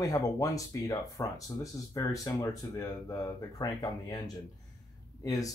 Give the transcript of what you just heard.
We have a 1-speed up front, so this is very similar to the crank on the engine. Is